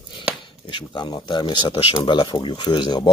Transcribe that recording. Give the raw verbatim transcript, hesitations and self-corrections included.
És utána természetesen bele fogjuk főzni a